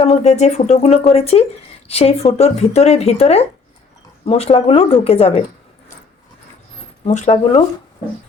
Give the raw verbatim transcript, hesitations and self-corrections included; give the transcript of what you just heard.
চামচ দিয়ে যে ফুটোগুলো করেছি সেই ফুটোর ভিতরে ভিতরে মশলাগুলো ঢুকে যাবে। মশলাগুলো।